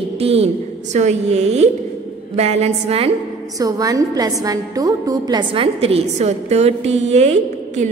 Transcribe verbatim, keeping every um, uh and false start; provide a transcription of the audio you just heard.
Eighteen. So eight balance one. So one plus one two, two plus one three. So thirty-eight.